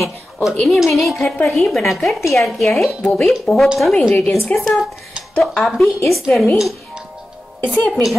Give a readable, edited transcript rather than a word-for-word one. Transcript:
और इन्हें मैंने घर पर ही बनाकर तैयार किया है, वो भी बहुत कम इंग्रेडिएंट्स के साथ। तो आप भी इस गर्मी इसे अपने घर